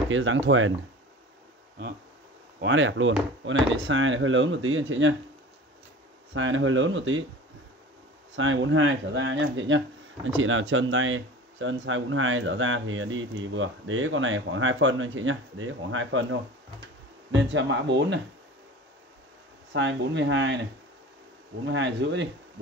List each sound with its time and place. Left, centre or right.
0.1 s speech: right
2.6 s speech: right
6.3 s speech: right
8.4 s speech: right
19.7 s speech: right
21.6 s speech: right